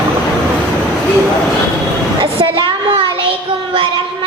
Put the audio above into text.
அஸ்ஸலாமு அலைக்கும்.